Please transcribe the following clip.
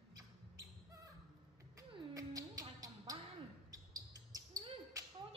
វាយតំបាន។